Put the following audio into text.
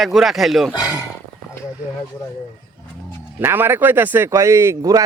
গুড়া খাইলো না, আমারে কইতাছে কয় গুড়া।